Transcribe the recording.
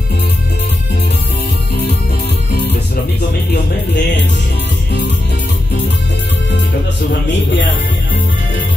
Nuestro amigo Medio Méndez y toda su familia.